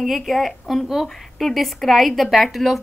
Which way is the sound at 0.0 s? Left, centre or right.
Centre.